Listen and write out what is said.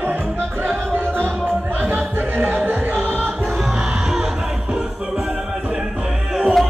上がって上がってるぞ、上がってけるやってるよ。